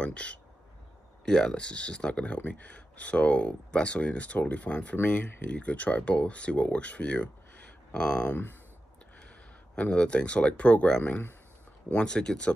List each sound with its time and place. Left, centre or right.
0.0 s speech: centre
9.8 s speech: centre